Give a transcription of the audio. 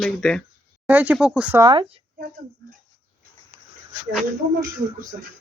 Не йде. Геть і покусать? Я там знаю. Я не думаю, що не кусать.